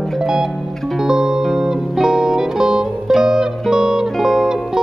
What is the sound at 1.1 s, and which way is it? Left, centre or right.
Music, centre.